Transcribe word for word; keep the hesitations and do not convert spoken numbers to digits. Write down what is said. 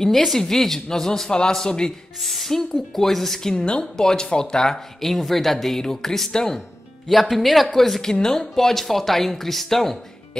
E nesse vídeo nós vamos falar sobre cinco coisas que não pode faltar em um verdadeiro cristão. E a primeira coisa que não pode faltar em um cristão